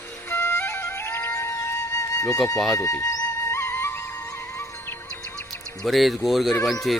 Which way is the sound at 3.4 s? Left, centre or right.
Left.